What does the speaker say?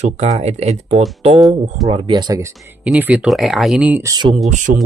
Suka edit-edit foto, luar biasa guys. Ini fitur AI ini sungguh-sungguh.